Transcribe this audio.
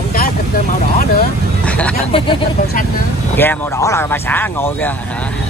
Cái thịt màu đỏ nữa, cái thịt màu xanh nữa. Ghe màu đỏ là bà xã ngồi kìa.